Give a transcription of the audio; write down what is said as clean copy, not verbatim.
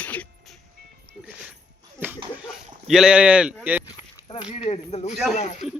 ஏல ஏல ஏல. வீடியோ இந்த லூஸ்.